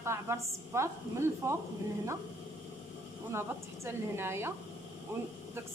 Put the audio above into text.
عبر الصباط من الفوق من هنا ونهبط حتى لهنايا، وداك.